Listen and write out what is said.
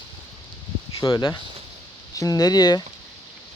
Şöyle. Şimdi nereye?